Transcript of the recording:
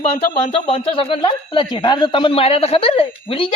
બંધો બંધો બંધો સગનલાલ, પેલા જેઠાર તો તમને માર્યા તો ખબર છે, ભૂલી.